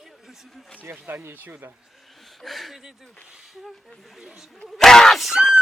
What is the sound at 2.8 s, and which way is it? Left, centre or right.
Speech, centre.